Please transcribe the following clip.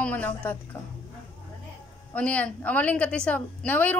Muna aku tat ka. Unu yan? Amalingkat isab. Na, wayruun.